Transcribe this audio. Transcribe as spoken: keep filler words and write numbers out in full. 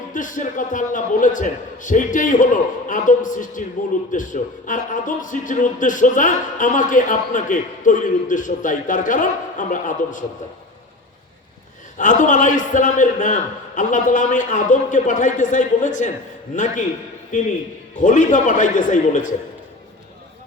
উদ্দেশ্যের কথা আল্লাহ বলেছেন সেইটাই হলো আদম সৃষ্টির মূল উদ্দেশ্য। আর আদম সৃষ্টির উদ্দেশ্য যা, আমাকে আপনাকে তৈরির উদ্দেশ্য তাই। তার কারণ আমরা আদম সন্তান। আদম আলাইহিস সালামের নাম আল্লাহ তাআলা আমি আদমকে পাঠাইতে চাই বলেছেন, নাকি তিনি খলিফা পাঠাইতে চাই বলেছেন?